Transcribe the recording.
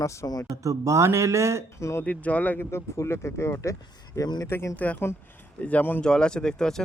সময় তো বান এলে নদীর জল কিন্তু ফুলে ফেপে ওঠে। এমনিতে কিন্তু এখন যেমন জল আছে দেখতে পাচ্ছেন।